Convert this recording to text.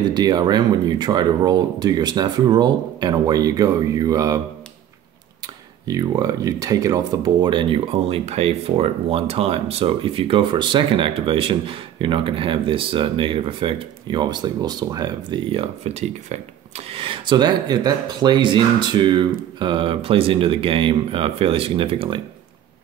The DRM when you try to do your snafu roll, and away you go. You take it off the board and you only pay for it one time. So if you go for a second activation, you're not going to have this negative effect. You obviously will still have the fatigue effect. So that plays into the game fairly significantly.